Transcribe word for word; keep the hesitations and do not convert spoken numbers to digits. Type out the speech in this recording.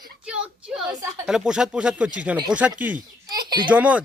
চোখ চোখ। তাহলে প্রসাদ প্রসাদ করছিস কেন? প্রসাদ কি? তুই যমজ?